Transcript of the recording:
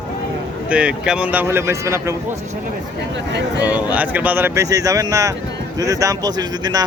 তে কেমন দাম হলে বেচবেন আপনি? ও, আজকের বাজারে বেঁচেই যাবেন না যদি দাম 25 যদি না।